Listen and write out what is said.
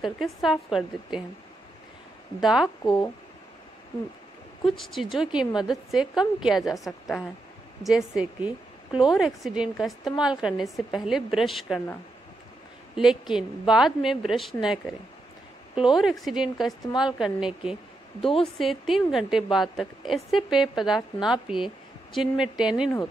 करके साफ कर देते हैं। दाग को कुछ चीज़ों की मदद से कम किया जा सकता है, जैसे कि क्लोरहेक्सिडिन का इस्तेमाल करने से पहले ब्रश करना, लेकिन बाद में ब्रश न करें। क्लोरहेक्सिडिन का इस्तेमाल करने के 2 से 3 घंटे बाद तक ऐसे पेय पदार्थ ना पिए जिनमें टेनिन होता।